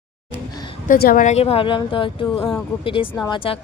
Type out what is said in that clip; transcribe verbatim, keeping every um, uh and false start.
তো যাওয়ার আগে ভাবলাম তো একটু গুপি ড্রেস নেওয়া যাক।